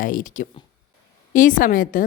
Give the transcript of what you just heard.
ആയിരിക്കും. ഈ സമയത്ത്.